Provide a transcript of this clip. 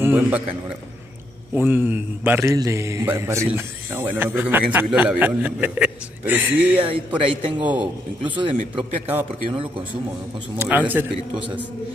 Un buen bacanora. Un barril de... Un barril. No, bueno, no creo que me hagan subirlo al avión, ¿no? Pero sí, ahí por ahí tengo, incluso de mi propia cava, porque yo no lo consumo, no consumo bebidas espirituosas.